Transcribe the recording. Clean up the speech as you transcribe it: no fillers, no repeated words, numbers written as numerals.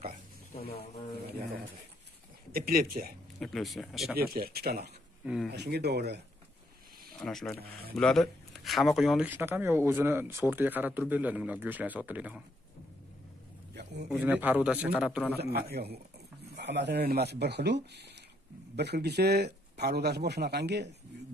Epilepsiya. Epilepsiya. Epilepsiya, tutanoq. Shunga to'g'ri. Ana shular. Bularni hamma quyonniki shunaqami yo o'zini sortiga qarab turib beriladi bular go'shtlar sotiladi? O'zini parodasiga qarab turib anaqa. Yo'q, hammasini nimasi bir xil-u, bir xilgisi parodasi bor shunaqangi.